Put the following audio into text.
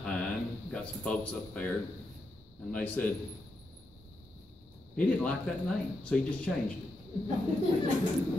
Time, got some folks up there, and they said, he didn't like that name, so he just changed it.